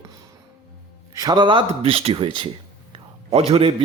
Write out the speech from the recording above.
সারা রাত বৃষ্টি হয়েছে। অঝরে।